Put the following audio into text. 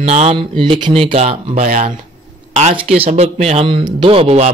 नाम लिखने का बयान। आज के सबक में हम दो अबवाब।